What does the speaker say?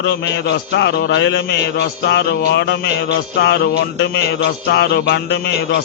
మీద వస్తారు, రైలు మీద వస్తారు, ఓడ మీద వస్తారు, ఒంటి మీద వస్తారు, బండి మీద.